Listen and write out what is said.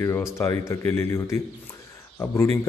व्यवस्था इथं केलेली होती. ब्रूडिंग.